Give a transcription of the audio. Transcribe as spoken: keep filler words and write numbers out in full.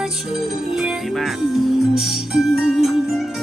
ดีมาก